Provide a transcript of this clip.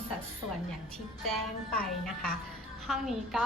สัดส่วนอย่างที่แจ้งไปนะคะ ห้องนี้ก็